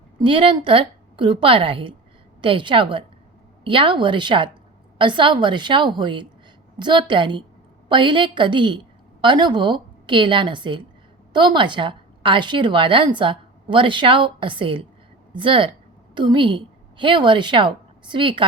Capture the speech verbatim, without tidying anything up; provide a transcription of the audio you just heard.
निरंतर कृपा राहील. त्याच्यावर या वर्षात असा वर्षाव होईल जो त्यांनी पहिले कधीही अनुभव केला नसेल. तो माझ्या आशीर्वादांचा वर्षाव असेल. जर तुम्ही हे वर्षाव स्वीकार.